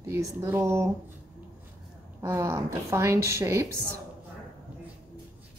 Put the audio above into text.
These little defined shapes.